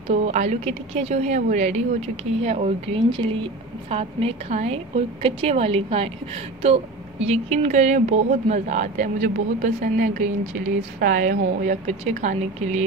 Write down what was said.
तो आलू की टिक्कियाँ जो है वो रेडी हो चुकी है और ग्रीन चिली साथ में खाएं और कच्चे वाली खाएं तो यकीन करें बहुत मज़ा आता है। मुझे बहुत पसंद है green chillies fry हों या कच्चे खाने के लिए।